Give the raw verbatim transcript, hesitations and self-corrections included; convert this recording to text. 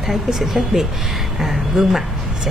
Thấy cái sự khác biệt, à, gương mặt sẽ.